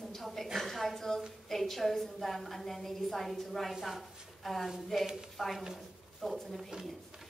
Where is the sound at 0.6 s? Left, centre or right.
Centre.